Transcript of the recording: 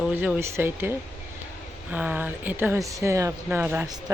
ওই যে ওই সাইডে। আর এটা হচ্ছে আপনার রাস্তা।